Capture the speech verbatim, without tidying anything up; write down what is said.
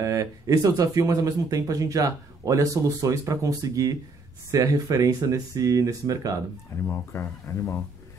É, esse é o desafio, mas ao mesmo tempo a gente já olha soluções para conseguir ser a referência nesse, nesse mercado. Animal, cara, animal.